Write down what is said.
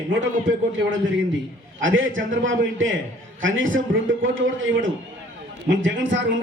130 కోట్లు ఇవ్వడం జరిగింది. అదే చంద్రబాబు అంటే కనీసం 2 కోట్లు కూడా ఇవ్వడు. మన జగన్ సార్.